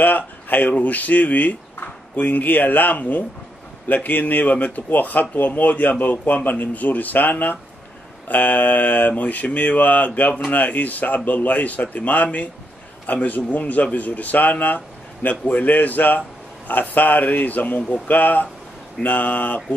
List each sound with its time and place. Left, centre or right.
0.0 s speech: left
17.7 s speech: left
18.0 s speech: left